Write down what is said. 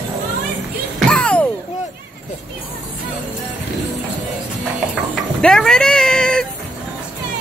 Oh! There it is!